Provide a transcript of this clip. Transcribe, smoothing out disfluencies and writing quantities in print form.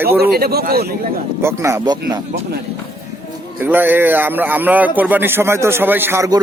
গরু বকনা, বকনা। এগুলা আমরা কোরবানির সময় তো সবাই ষাঁড় গরু।